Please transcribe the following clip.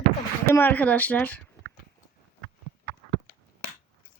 Değil mi arkadaşlar?